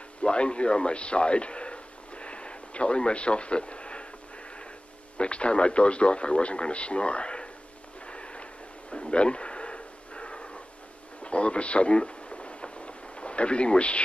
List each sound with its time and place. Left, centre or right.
0.2 s a man's voice: left
5.1 s speech: left
8.1 s a sound: left